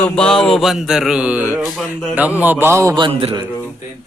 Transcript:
ಬಾವು ಬಂದರು, ನಮ್ಮ ಬಾವು ಬಂದರು.